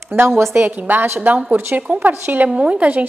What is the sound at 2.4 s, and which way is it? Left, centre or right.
Speech, right.